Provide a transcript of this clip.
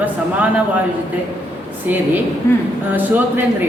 ಸಮಾನ ವಾಯು ಜೊತೆ ಸೇರಿ ಶ್ರೋತ್ರೇಂದ್ರಿಯ.